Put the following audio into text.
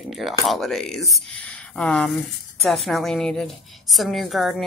Go to holidays. Definitely needed some new gardening.